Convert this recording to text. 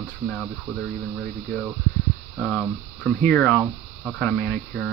From now before they're even ready to go. From here, I'll kind of manicure.